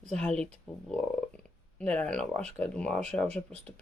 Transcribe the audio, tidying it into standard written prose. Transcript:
Взагалі, типу, було нереально важко. Я думала, що я вже просто.